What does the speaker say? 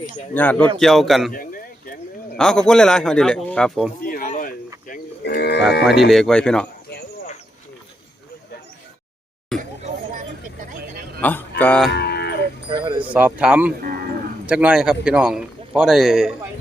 ญาติรถเกี่ยวกัน เอาขอบคุณหลายๆห้อยดีเล็กครับผม ฝากห้อยดีเล็กไว้พี่น้อง เอาก็ สอบถาม จักหน่อยครับพี่น้องพอได้